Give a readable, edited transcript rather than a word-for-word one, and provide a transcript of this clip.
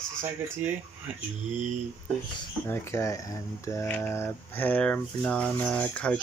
Does that sound good to you? Yeah. Okay, and pear and banana, coconut.